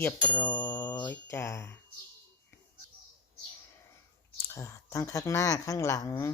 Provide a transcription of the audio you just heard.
รียบร้อยจ้า ค่ะ ทั้งข้างหน้าข้างหลัง